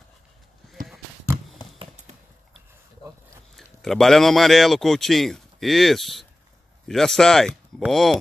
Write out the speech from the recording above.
Trabalha no amarelo, Coutinho. Isso. Já sai. Bom.